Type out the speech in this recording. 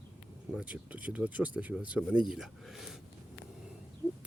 Начебто, чи 26, чи 27, неділя.